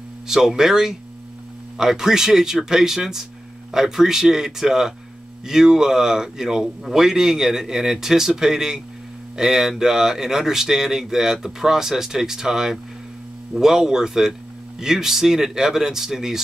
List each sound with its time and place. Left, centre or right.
0.3 s a man's voice: centre